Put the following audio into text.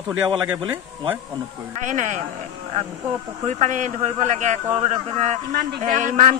উলিয়াব লাগে বুলি মই অনুৰোধ কৰিলোঁ। নাই, আকৌ পুখুৰী পানী ধৰিব লাগে, আকৌ ইমান।